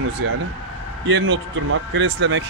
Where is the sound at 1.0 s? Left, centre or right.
Right.